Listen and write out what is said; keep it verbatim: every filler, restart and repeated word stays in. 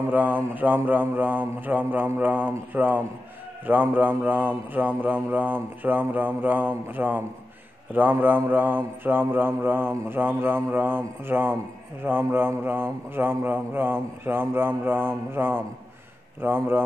Ram Ram Ram Ram Ram Ram Ram Ram Ram Ram Ram Ram Ram Ram Ram Ram Ram Ram Ram Ram Ram Ram Ram Ram Ram Ram Ram Ram Ram Ram Ram Ram Ram Ram Ram Ram Ram Ram Ram.